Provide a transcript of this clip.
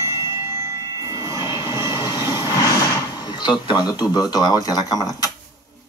Te mando tu veo, te voy a voltear la cámara.